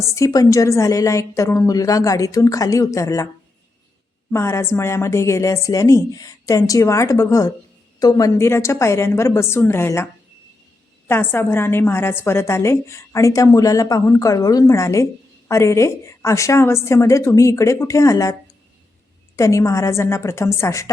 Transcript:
अस्थिपंजर झालेला एक तरुण मुलगा गाडीतून खाली उतरला. महाराज मळ्यामध्ये गेले असल्याने त्यांची वाट बघत तो मंदिराच्या पायऱ्यांवर बसून राहिला. तासाभराने महाराज परत आले आणि त्या मुलाला पाहून कळवळून म्हणाले, अरे रे, अशा अवस्थेमध्ये तुम्ही इकडे कुठे आलात? त्यांनी महाराजांना प्रथम साष्टांग.